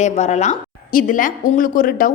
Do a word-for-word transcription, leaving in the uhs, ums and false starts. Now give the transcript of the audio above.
வரலாம். இதில் உங்களுக்கு ஒரு டவுட்.